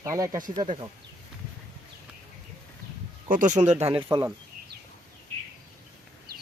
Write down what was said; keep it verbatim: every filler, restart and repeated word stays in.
ধান একটা সীতা দেখাও, কত সুন্দর ধানের ফলন।